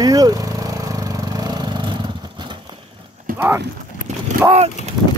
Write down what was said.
Lan! Lan!